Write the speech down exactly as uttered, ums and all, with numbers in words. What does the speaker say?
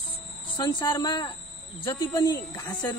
संसारमा जति पनि घाँसहरू।